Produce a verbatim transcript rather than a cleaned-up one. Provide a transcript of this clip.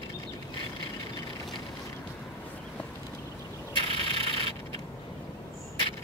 (no speech)